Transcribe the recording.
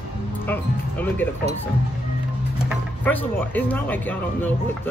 Oh, I'm gonna get a closer. First of all, it's not like y'all don't know what